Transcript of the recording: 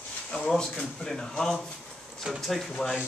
And we're also going to put in a half, so take away